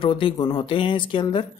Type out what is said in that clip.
रोधी गुण होते हैं इसके अंदर।